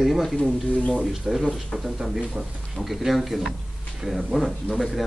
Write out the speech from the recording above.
Idioma tiene un ritmo y ustedes lo respetan también, aunque crean que no. Crean, bueno, no me crean.